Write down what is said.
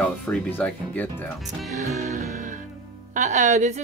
All the freebies I can get, though. Uh-oh, this